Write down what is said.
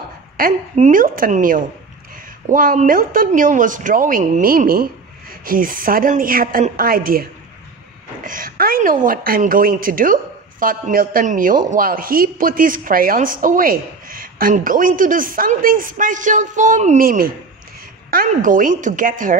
And Milton Mule. While Milton Mule was drawing Mimi, he suddenly had an idea. "I know what I'm going to do," thought Milton Mule while he put his crayons away. "I'm going to do something special for Mimi. I'm going to get her.